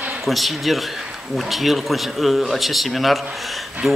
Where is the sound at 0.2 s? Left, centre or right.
Centre.